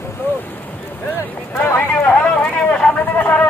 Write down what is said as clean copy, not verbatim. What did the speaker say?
Video, hello video, সামনে দিকে সরেন।